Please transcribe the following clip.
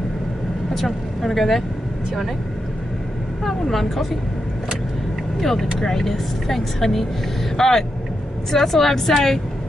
What's wrong? You want to go there? Do you want to? I wouldn't mind coffee. You're the greatest. Thanks, honey. Alright, so that's all I have to say.